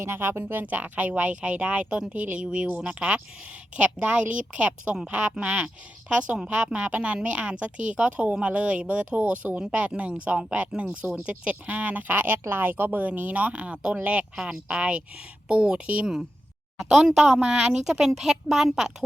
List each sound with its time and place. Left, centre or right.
0.0 s speech: right
0.6 s a woman's voice: right
17.1 s a woman's voice: centre